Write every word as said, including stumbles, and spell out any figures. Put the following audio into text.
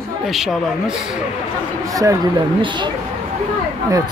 Eşyalarımız sergilenmiş. Evet.